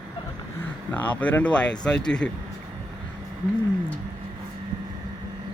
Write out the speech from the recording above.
42 വയസ്സായിട്ട്.